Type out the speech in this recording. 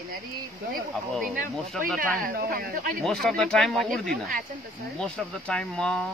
अब most of the time म उठ्दिनँ, most of the time म।